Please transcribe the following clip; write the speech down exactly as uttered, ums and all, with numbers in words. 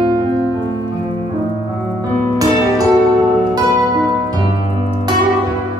(no speech)